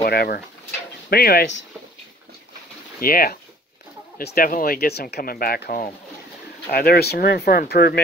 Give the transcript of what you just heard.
Whatever. But anyways, yeah, this definitely gets them coming back home. There is some room for improvement.